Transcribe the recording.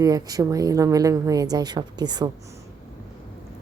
এক সময় এলোমেলো হয়ে যায় সব কিছু।